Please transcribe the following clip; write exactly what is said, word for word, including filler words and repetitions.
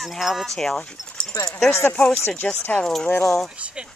Doesn't have a tail. They're supposed to just have a little.